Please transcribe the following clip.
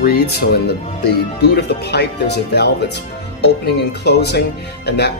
Reed. So in the boot of the pipe, there's a valve that's opening and closing, and that